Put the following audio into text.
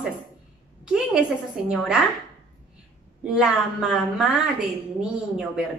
Entonces, ¿quién es esa señora? La mamá del niño, ¿verdad?